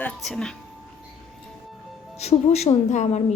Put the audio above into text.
যাচ্ছে না। শুভ সন্ধ্যা আমার।